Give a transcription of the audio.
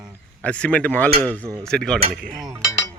అది cement mall set కావడానికి.